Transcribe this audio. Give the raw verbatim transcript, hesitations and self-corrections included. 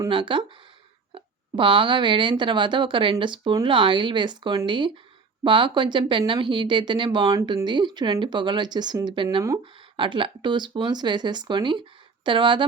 వేసుకున్నాక బాగా వేడైన తర్వాత ఒక రెండు స్పూన్లు ఆయిల్ వేసుకోండి. బాగా కొంచెం పెన్నం హీట్ అయితేనే బాగుంటుంది. చూడండి, పొగలు వచ్చేస్తుంది పెన్నము. అట్లా టూ స్పూన్స్ వేసేసుకొని తర్వాత.